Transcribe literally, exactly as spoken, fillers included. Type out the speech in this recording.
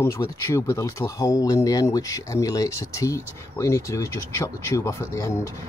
Comes with a tube with a little hole in the end which emulates a teat. What you need to do is just chop the tube off at the end.